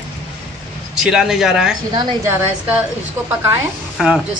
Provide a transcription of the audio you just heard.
छिला नहीं जा रहा है, छिला नहीं जा रहा है इसका, इसको पकाएं। हाँ। जो।